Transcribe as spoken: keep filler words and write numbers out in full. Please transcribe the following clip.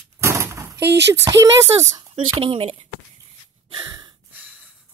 He shoots. He misses. I'm just kidding. He made it.